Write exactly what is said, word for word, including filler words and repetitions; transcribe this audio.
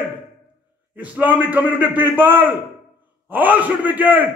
Islamic community people all should be killed.